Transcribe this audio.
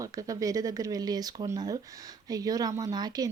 పక్కగా వేరే దగ్గర వెళ్ళి వేసుకున్నారు. అయ్యో రామా, నాకే.